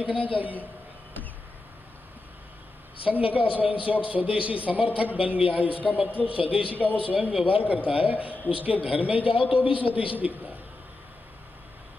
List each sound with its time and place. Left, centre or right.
0.0 s a man's voice: right
3.1 s a man's voice: right